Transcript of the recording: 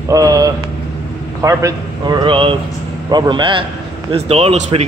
Carpet or rubber mat. This door looks pretty